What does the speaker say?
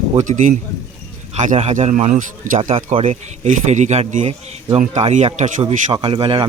প্রতিদিন হাজার হাজার মানুষ যাতায়াত করে এই ফেরিঘাট দিয়ে এবং তারই একটা ছবি সকালবেলার।